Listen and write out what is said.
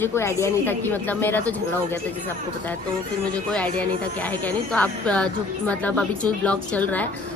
मुझे कोई आइडिया नहीं था कि मतलब मेरा तो झगड़ा हो गया था जैसे आपको बताया, तो फिर मुझे कोई आइडिया नहीं था क्या है क्या नहीं। तो आप जो मतलब अभी जो ब्लॉग चल रहा है।